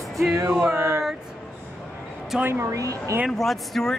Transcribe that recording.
Stewart. Donnie Marie and Rod Stewart.